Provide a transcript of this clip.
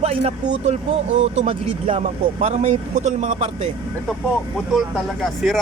Ba ay naputol po o tumagilid lamang po? Parang may putol mga parte. Ito po, putol talaga, sira.